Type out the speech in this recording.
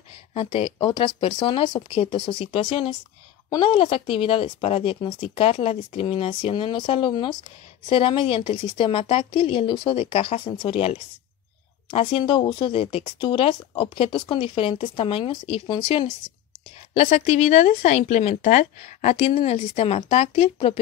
ante otras personas, objetos o situaciones. Una de las actividades para diagnosticar la discriminación en los alumnos será mediante el sistema táctil y el uso de cajas sensoriales, haciendo uso de texturas, objetos con diferentes tamaños y funciones. Las actividades a implementar atienden el sistema táctil,